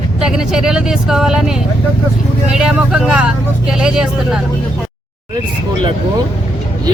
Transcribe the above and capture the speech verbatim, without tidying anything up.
తగిన చర్యలు తీసుకోవాలని మీడియా ముఖంగా తెలియజేస్తున్నాను. ప్రైవేట్ స్కూళ్లకు.